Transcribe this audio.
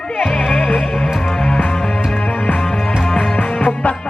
오빠.